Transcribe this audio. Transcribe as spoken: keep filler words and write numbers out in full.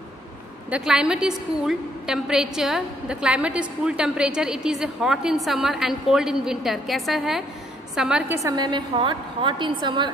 The climate is cool temperature the climate is cool temperature it is hot in summer and cold in winter. कैसा है? Summer के समय में hot, hot in summer.